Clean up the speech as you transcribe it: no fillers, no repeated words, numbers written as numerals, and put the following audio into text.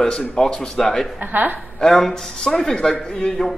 In Orcs Must Die. And so many things, like your